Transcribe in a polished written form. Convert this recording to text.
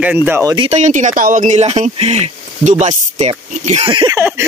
Ganda. Oh, dito yung tinatawag nilang Duba Step.